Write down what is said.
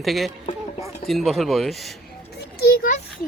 থেকে 3 বছর বয়স। কি করছিস?